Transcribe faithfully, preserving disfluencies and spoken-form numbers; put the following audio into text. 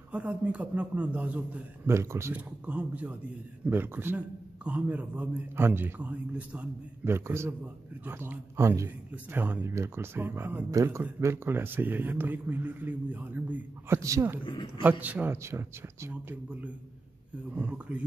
हर आदमी का अपना अपना अंदाज होता है। बिल्कुल सही। जिसको कहाँ भिजा दिया जाए। बिल्कुल है ना, कहाँ में रब्वा में, हाँ जी, कहाँ इंग्लिस्तान में, बिल्कुल फिर रब्वा, फिर जापान, हाँ जी, हाँ जी, बिल्कुल सही बात, बिल्कुल बिल्कुल ऐसे ही है ये तो। एक महीने के लिए मुझे हॉलैंड भी अच्छा अच्छा अच्छा अच्छा अच्छा, वहाँ पे अबू बकर।